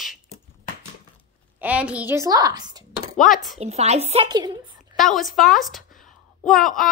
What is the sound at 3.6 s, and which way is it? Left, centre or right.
A woman's voice, right.